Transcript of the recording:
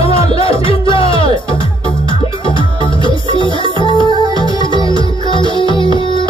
Come on, let's enjoy.